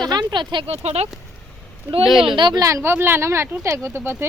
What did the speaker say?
હામટો થઈ ગયો થોડોક. ડોલો ડબલા ને બબલા ને હમણાં તૂટાઈ ગયું હતું બધું.